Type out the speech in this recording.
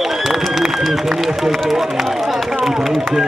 Pobednici premije školjke.